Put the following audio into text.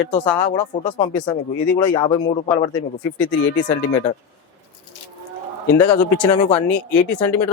తో సహా కూడా ఫొటోస్ పంపిస్తాం మీకు. ఇది కూడా 53 రూపాయలు పడతాయి మీకు, 53, 80 సెంటీమీటర్. ఇందాక చూపించిన మీకు అన్ని 80 సెంటీమీటర్.